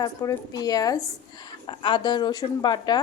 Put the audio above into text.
তারপরে পেঁয়াজ, আদা রসুন বাটা।